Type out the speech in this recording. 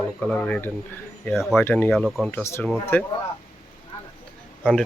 Colour, red and white and yellow কন্ট্রাস্টের মধ্যে। 100।